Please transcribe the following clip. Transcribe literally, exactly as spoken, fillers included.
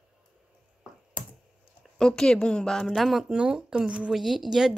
Ok, bon, bah là maintenant, comme vous le voyez, il y a